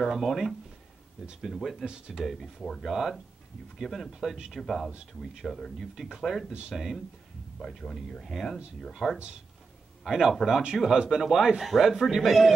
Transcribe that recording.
Ceremony that's been witnessed today before God. You've given and pledged your vows to each other, and you've declared the same by joining your hands and your hearts. I now pronounce you husband and wife. Bradford, you may.